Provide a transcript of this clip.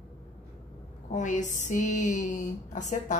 Com esse acetato.